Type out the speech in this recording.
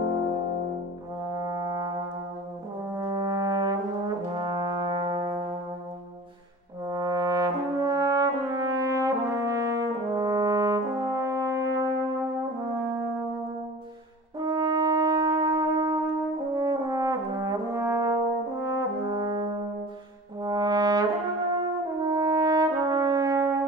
(no speech)